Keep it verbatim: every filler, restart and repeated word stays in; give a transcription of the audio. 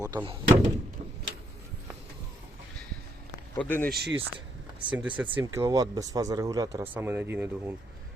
Там. один і шість, сімдесят сім кіловат без фазорегулятора, самий надійний двигун.